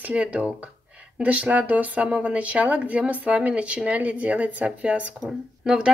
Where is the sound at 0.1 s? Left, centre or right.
Right.